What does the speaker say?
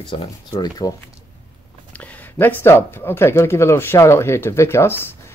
On it. It's really cool. Next up, okay, got to give a little shout out here to Vikas.